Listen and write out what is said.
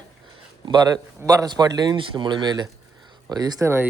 बऱ्याच पाडल्या इंजेक्शनमुळे मेल्या. दिसतंय ना.